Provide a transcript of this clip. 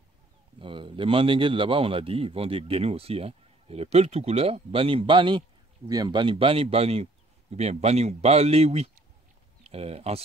Les Mandingues là-bas, on a dit, ils vont dire Guénou aussi. Hein. Et le Peul Toucouleur, Bani Bani, ou bien Bani Bani Bani, ou bien Bani Balewi. En